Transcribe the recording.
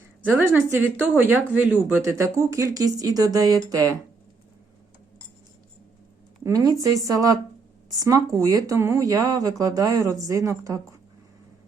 В залежності від того, як ви любите, таку кількість і додаєте. Мені цей салат смакує, тому я викладаю родзинок так.